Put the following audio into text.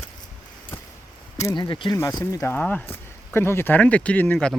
이건 현재 길 맞습니다. 근데 혹시 다른 데 길이 있는가도.